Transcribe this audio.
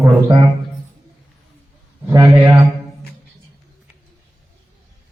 ಕೋರುತ್ತಾ ಶಾಲೆಯ.